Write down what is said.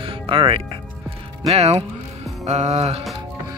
All right, now,